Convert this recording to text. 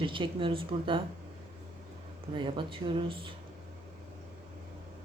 Çekmiyoruz burada. Buraya batıyoruz.